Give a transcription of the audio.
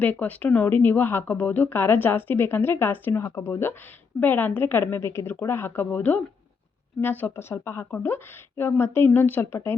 ಬೇಕು ಅಷ್ಟು ನೋಡಿ ನೀವು ಹಾಕೋಬೋದು. ಖಾರ ಜಾಸ್ತಿ ಬೇಕಂದರೆ ಜಾಸ್ತಿನೂ ಹಾಕೋಬೋದು, ಬೇಡ ಅಂದರೆ ಕಡಿಮೆ ಬೇಕಿದ್ದರೂ ಕೂಡ ಹಾಕೋಬೋದು. ಇನ್ನು ಸ್ವಲ್ಪ ಸ್ವಲ್ಪ ಹಾಕ್ಕೊಂಡು ಇವಾಗ ಮತ್ತೆ ಇನ್ನೊಂದು ಸ್ವಲ್ಪ ಟೈಮ್.